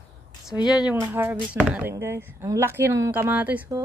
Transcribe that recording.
So yan yung na-harvest natin, guys. Ang laki ng kamatis ko.